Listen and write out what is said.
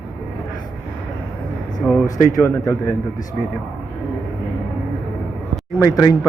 So stay tuned until the end of this video. May train pa.